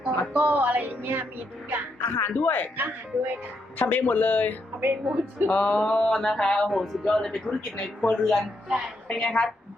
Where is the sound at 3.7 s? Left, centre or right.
Left.